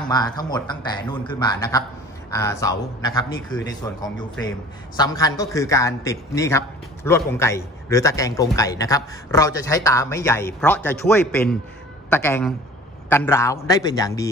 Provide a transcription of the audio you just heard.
มาทั้งหมดตั้งแต่นู่นขึ้นมานะครับ เสานะครับนี่คือในส่วนของ U-frame สำคัญก็คือการติดนี่ครับลวดกรงไก่หรือตะแกรงกรงไก่นะครับเราจะใช้ตาไม่ใหญ่เพราะจะช่วยเป็นตะแกรง กันร้าวได้เป็นอย่างดี